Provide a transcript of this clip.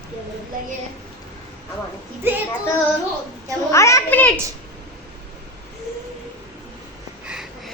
কেমন লাগে আমার কি কেমন? আর 1 মিনিট।